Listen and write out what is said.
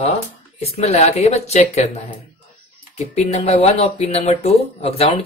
इसमें लगा के बस चेक करना है कि पिन नंबर 1 और पिन नंबर 2 और ग्राउंड।